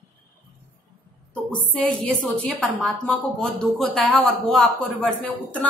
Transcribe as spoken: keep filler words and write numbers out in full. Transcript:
तो उससे ये सोचिए परमात्मा को बहुत दुख होता है और वो आपको रिवर्स में उतना।